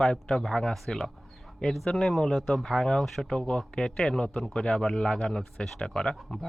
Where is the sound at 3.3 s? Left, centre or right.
Centre.